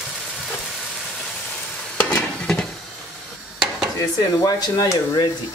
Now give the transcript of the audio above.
Seesei no waakye no ayɛ ready.